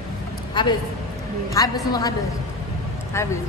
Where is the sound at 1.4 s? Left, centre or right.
Centre.